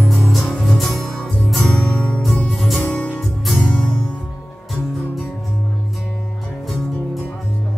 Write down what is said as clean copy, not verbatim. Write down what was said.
(no speech)